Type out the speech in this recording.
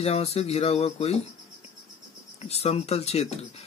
से घिरा हुआ कोई समतल क्षेत्र।